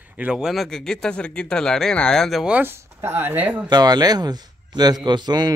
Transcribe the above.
Y lo bueno es que aquí está cerquita la arena. ¿Allá donde vos? Estaba lejos. Estaba lejos. Les costó un